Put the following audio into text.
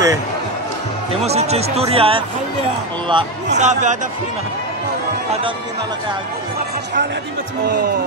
Hemos hecho historia, ¿eh? والله صافي، هذا فينا، هذا فينا. لك. شحال هذه ما.